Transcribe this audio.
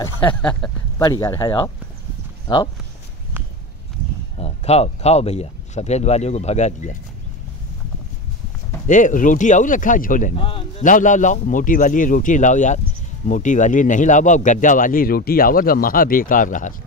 पड़ गया है, आओ आओ, हाँ खाओ खाओ भैया, सफ़ेद वाले को भगा दिया। ए रोटी और रखा है झोले में, लाओ लाओ लाओ, मोटी वाली रोटी लाओ यार, मोटी वाली नहीं लाओ, गड्ढा वाली रोटी आओ तो महा बेकार रहा।